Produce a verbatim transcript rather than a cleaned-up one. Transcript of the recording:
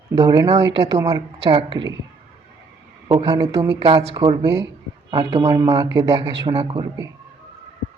ধরে নাও এটা তোমার চাকরি, ওখানে তুমি কাজ করবে আর তোমার মাকে দেখাশোনা করবে।